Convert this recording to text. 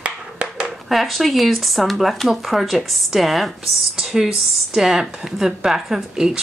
I actually used some Black Milk Project stamps to stamp the back of each